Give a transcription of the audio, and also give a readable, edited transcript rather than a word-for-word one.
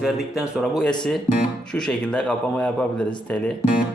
Verdikten sonra bu S'i şu şekilde kapama yapabiliriz teli.